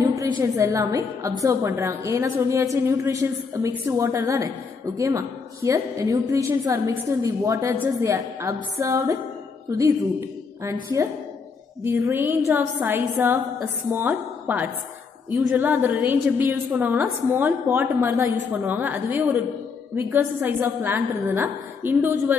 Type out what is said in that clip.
Nutritions எல்லாமே observe பண்ணுறாங்க. ஏன்னா சொல்லியாச்சு, nutritions mixed water தானே, ஓகேமா? Here nutritions are mixed in the water, just they are absorbed through the root. And here the range of size of small pots. யூஸ்வலாக அந்த range எப்படி use பண்ணுவாங்கன்னா, ஸ்மால் பாட் மாதிரி தான் யூஸ் பண்ணுவாங்க. அதுவே ஒரு biggest size of plant இருந்ததுன்னா இண்டிவிஜுவல்.